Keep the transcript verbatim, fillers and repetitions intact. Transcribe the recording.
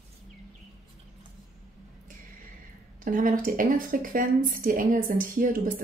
Dann haben wir noch die Engelfrequenz. Die Engel sind hier, du bist